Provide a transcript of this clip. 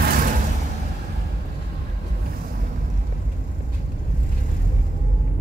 (no speech)